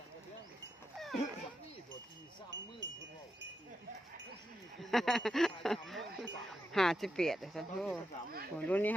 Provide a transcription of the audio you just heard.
58 ว่าซั่น โอ้โห รุ่นนี้